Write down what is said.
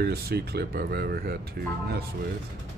Weirdest C-clip I've ever had to mess with.